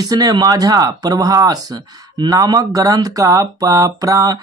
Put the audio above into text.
किसने माझा प्रभास नामक ग्रंथ का